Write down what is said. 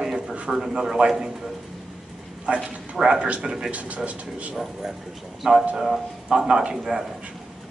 Have preferred another Lightning, but Raptor's been a big success too, so Raptor's awesome. Not knocking that actually.